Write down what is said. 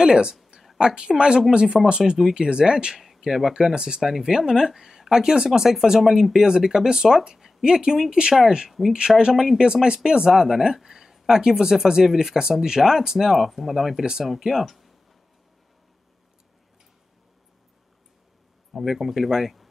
Beleza. Aqui mais algumas informações do Quick Reset, que é bacana vocês estarem vendo, né? Aqui você consegue fazer uma limpeza de cabeçote e aqui o Ink Charge. O Ink Charge é uma limpeza mais pesada, né? Aqui você fazer a verificação de jatos, né? Ó, vou mandar uma impressão aqui, ó. Vamos ver como que ele vai.